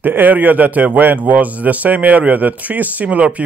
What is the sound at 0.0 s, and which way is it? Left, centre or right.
A man's voice, right.